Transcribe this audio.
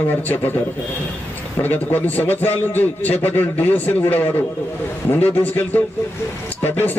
వారు చేపట్టారు. మరి గత కొన్ని సంవత్సరాల నుంచి చేపట్టిన డిఎస్సిని కూడా వారు ముందుకు తీసుకెళ్తూ పబ్లిక్.